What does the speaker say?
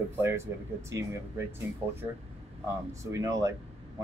Good players, we have a good team, we have a great team culture. So we know like.